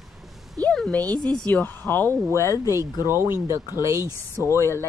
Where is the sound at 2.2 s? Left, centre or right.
Left.